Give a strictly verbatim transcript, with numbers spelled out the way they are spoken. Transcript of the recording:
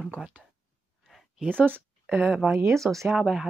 Gott. Jesus äh, war Jesus, ja, aber er hat